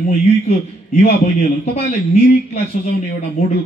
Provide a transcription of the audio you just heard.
म युवा बहिनीहरूलाई, तपाईँहरूले मिरिकलाई सजाउने एउटा मोडल।